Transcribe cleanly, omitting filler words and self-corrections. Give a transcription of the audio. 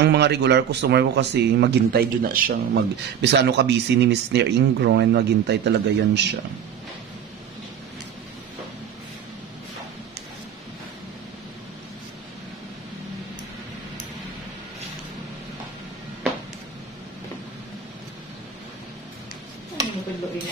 Ang mga regular customer ko kasi maghintay dyan na siya. Bisa ano ka busy ni Miss Near Ingrown, maghintay talaga yan siya.